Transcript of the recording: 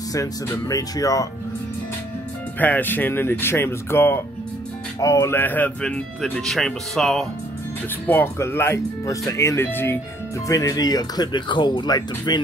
Sense of the matriarch, passion in the chamber's God, all that heaven that the chamber saw, the spark of light versus the energy, divinity, ecliptic code like the.